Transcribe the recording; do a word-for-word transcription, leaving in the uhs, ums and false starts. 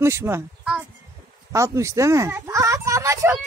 Altmış mı? At. altmış değil mi? Evet, at ama çok.